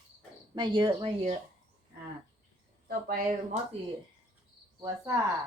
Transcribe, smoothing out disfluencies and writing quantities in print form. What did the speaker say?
ไม่เยอะไม่เยอะ ต่อไปหมอสิ หัวซ่า